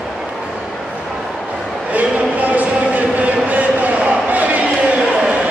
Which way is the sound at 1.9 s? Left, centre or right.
Right.